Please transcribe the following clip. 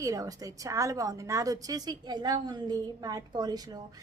ఇలా వస్తాయి. చాలా బాగుంది. నాది వచ్చేసి ఎలా ఉంది మ్యాట్ పాలిష్లో.